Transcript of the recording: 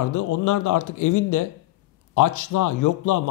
Onlar da artık evinde açlığa, yokluğa.